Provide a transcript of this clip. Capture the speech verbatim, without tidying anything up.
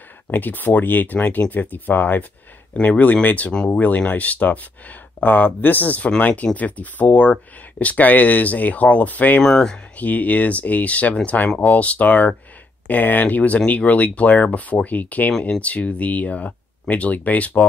nineteen forty-eight to nineteen fifty-five, and they really made some really nice stuff. Uh, this is from nineteen fifty-four. This guy is a Hall of Famer. He is a seven-time All-Star, and he was a Negro League player before he came into the uh, Major League Baseball.